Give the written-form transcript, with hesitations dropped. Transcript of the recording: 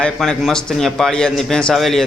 આ પણ એક મસ્તની પાળિયાદની ભેંસ આવેલી.